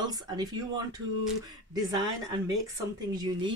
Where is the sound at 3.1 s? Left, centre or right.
Centre.